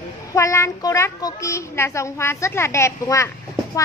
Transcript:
Hoa lan Korat Koki là dòng hoa rất là đẹp đúng không ạ? Hoa.